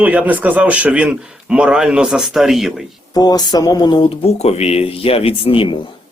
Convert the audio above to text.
Я б не сказав, що він морально застарілий. По самому ноутбукові я відзніму.